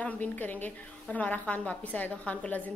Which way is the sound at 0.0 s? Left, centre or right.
Left.